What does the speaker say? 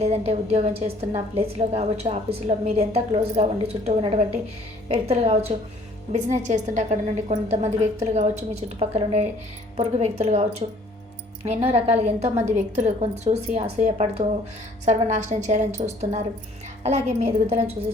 లేదంటే ఉద్యోగం చేస్తున్న ప్లేస్లో కావచ్చు, ఆఫీసులో మీరు ఎంత క్లోజ్గా ఉండి చుట్టూ ఉన్నటువంటి వ్యక్తులు కావచ్చు, బిజినెస్ చేస్తుంటే అక్కడ నుండి కొంతమంది వ్యక్తులు కావచ్చు, మీ చుట్టుపక్కల ఉండే పొరుగు వ్యక్తులు కావచ్చు, ఎన్నో రకాల ఎంతోమంది వ్యక్తులు కొంత చూసి అసూయపడుతూ సర్వనాశనం చేయాలని చూస్తున్నారు. అలాగే మీ ఎదుగుదలను చూసి.